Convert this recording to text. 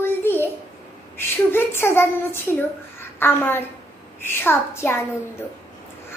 ফুল দিয়ে শুভেচ্ছা জানানো ছিল আমার সবচেয়ে আনন্দ।